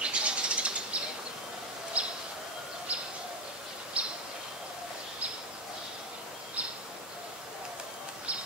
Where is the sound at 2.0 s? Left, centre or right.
Right.